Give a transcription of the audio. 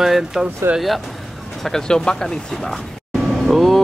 Entonces, ya, esa canción bacanísima.